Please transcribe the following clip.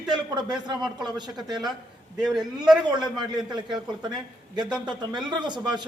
ರೀತಿಯಲ್ಲೂ ಕೂಡ ಬೇಸರ ಮಾಡ್ಕೊಳ್ಳೋ ಅವಶ್ಯಕತೆ ಇಲ್ಲ. ದೇವರೆಲ್ಲರಿಗೂ ಒಳ್ಳೇದು ಮಾಡಲಿ ಅಂತೇಳಿ ಕೇಳ್ಕೊಳ್ತಾನೆ. ಗೆದ್ದಂಥ ತಮ್ಮೆಲ್ಲರಿಗೂ ಶುಭಾಶಯ.